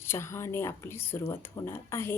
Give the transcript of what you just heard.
चहाने आपली सुरुवात होणार आहे.